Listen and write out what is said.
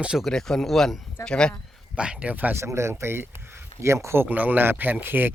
สุขเลยคนอ้วนใช่ไหมไปเดี๋ยวพาสำเริงไป เยี่ยมโคกหนองนาแพนเค้ก